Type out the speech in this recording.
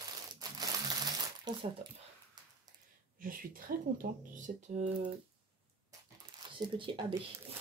Pas ça top. Je suis très contente de ces petits AB.